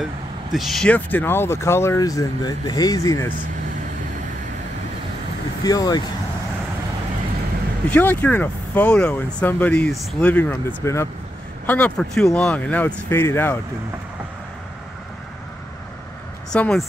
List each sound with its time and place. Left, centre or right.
0.0 s speech: centre
5.6 s speech: centre
7.9 s speech: centre
16.5 s speech: centre